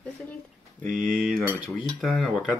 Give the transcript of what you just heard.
Y la lechuguita, el aguacate.